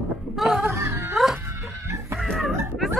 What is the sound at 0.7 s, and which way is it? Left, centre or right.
Music, right.